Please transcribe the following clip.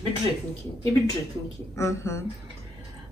Бюджетненький и бюджетненький. Угу.